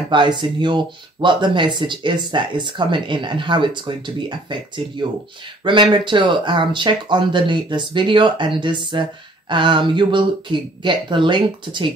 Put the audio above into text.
Advising you what the message is that is coming in and how it's going to be affecting you. Remember to check underneath this video, and this you will get the link to take.